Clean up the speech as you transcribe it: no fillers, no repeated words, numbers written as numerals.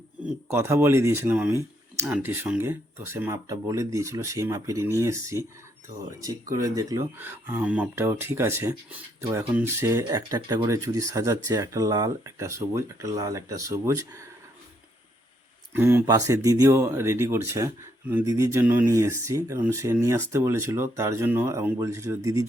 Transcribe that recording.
কথা বলে দিয়েছিলাম আমি আন্টির সঙ্গে, তো সে মাপটা বলে দিয়েছিল, সেই মাপেরই নিয়ে এসেছি। তো চেক করে দেখলো মাপটাও ঠিক আছে। তো এখন সে একটা একটা করে চুড়ি সাজাচ্ছে, একটা লাল একটা সবুজ, একটা লাল একটা সবুজ। পাশে দিদিও রেডি করছে, দিদির জন্য নিয়ে এসেছি, কারণ সে নিয়ে আসতে বলেছিল তার জন্য, এবং বলেছিল দিদির।